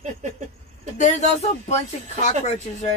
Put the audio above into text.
There's also a bunch of cockroaches right